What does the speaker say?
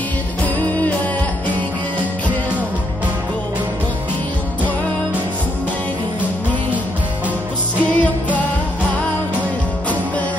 Et øre, jeg ikke kender, vågner i en drøm, som ikke er min. Måske jeg bare aldrig kunne.